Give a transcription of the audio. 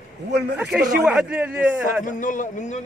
هو الملك. كاين شي واحد منه.